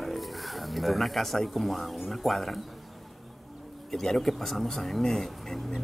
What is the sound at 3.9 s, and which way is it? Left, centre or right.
Speech, centre.